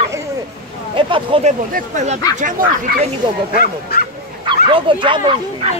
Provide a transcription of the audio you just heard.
ეპათხობებოდეს ყველაფერი, ჩამოუშვი თქვენი გოგო ქვემოთ. გოგო ჩამოუშვი.